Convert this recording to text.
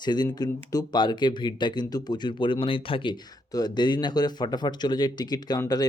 সেদিন কিন্তু পার্কে ভিড়টা কিন্তু প্রচুর পরিমাণেই থাকে। তো দেরি না করে ফটাফট চলে যাই টিকিট কাউন্টারে।